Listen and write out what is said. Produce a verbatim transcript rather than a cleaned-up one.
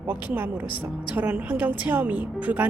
워킹맘으로서 저런 환경 체험이 불가능.